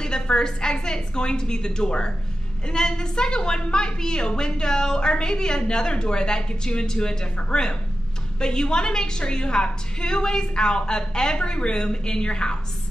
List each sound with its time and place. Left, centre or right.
0.0 s a woman's voice: centre